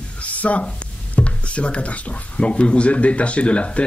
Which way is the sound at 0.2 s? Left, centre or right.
Left.